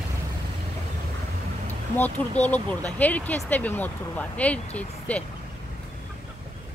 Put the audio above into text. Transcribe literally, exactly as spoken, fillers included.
Motor dolu burada. Herkeste bir motor var. Herkeste.